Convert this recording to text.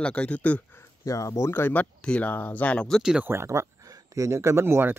Là cây thứ tư. Thì 4 cây mất thì là ra lộc rất chi là khỏe các bạn. Thì những cây mất mùa này.